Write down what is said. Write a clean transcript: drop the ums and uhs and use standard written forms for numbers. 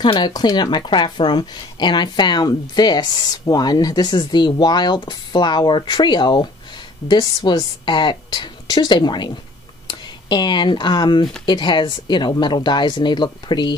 Kind of cleaning up my craft room, and I found this one. This is the Wildflower Trio. This was at Tuesday morning, and it has, you know, metal dies, and they look pretty.